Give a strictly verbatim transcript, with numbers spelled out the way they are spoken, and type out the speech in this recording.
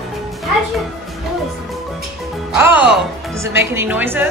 How'd you close it? Oh, does it make any noises?